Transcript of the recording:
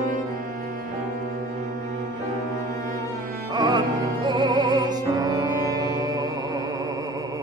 않고서.